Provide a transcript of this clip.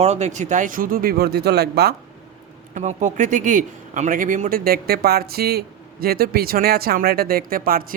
দেখছি, তাই শুধু বিবর্ধিত লিখবা। এবং প্রকৃতি কি, আমরা কি বিম্বটি দেখতে পারছি? যেহেতু পিছনে আছে আমরা এটা দেখতে পারছি।